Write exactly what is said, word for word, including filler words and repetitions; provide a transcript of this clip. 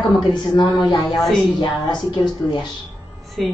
Como que dices, no, no, ya, ya, ahora sí, Sí. ya, ahora sí quiero estudiar. Sí.